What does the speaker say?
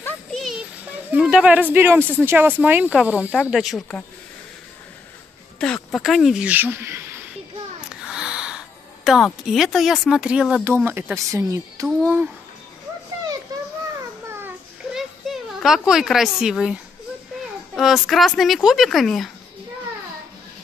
Ну, давай разберемся сначала с моим ковром, так, дочурка? Так, пока не вижу. Так, и это я смотрела дома, это все не то. Вот это, мама, красиво. Какой красивый? Вот это. С красными кубиками? Да.